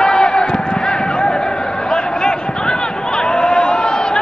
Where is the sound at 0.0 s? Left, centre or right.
Left.